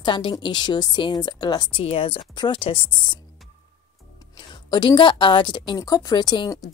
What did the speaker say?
Standing issue since last year's protests. Odinga urged incorporating